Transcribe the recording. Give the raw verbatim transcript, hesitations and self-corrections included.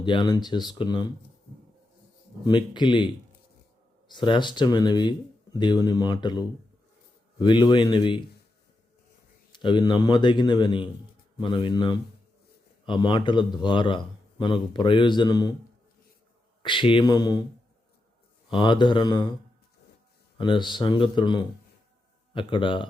ధ్యానం చేసుకున్నాం. మిక్కిలి శ్రేష్టమైనవి దేవుని మాటలు, విలువైనవి, అవి నమ్మదగినవని మనం విన్నాం. ఆ మాటల ద్వారా మనకు ప్రయోజనము, క్షేమము, ఆదరణ అనే సంగతులను అక్కడ.